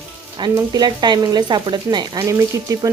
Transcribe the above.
आणि मग तिला टायमिंगला सापडत नाही आणि मी किती पण.